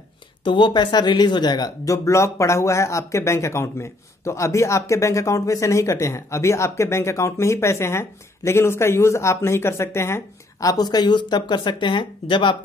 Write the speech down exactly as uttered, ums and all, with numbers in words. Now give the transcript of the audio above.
तो वो पैसा रिलीज हो जाएगा जो ब्लॉक पड़ा हुआ है आपके बैंक अकाउंट में। तो अभी आपके बैंक अकाउंट में से नहीं कटे हैं, अभी आपके बैंक अकाउंट में ही पैसे हैं, लेकिन उसका यूज आप नहीं कर सकते हैं। आप उसका यूज तब कर सकते हैं जब आप।